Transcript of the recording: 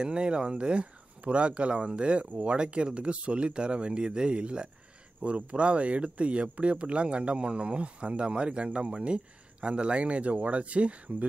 சென்னையில் வந்து புறாக்களை வந்து உடைக்கிறதுக்கு சொல்லித்தர வேண்டியதே இல்லை. ஒரு புறாவை எடுத்து எப்படி எப்படிலாம் கண்டம் பண்ணணுமோ அந்த மாதிரி கண்டம் பண்ணி அந்த லைனேஜை உடச்சி.